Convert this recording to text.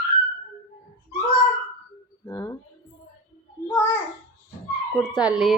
हां, कुठं चालली?